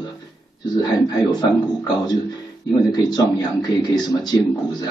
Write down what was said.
就是还有翻骨膏，就是因为它可以壮阳，可以什么健骨这样。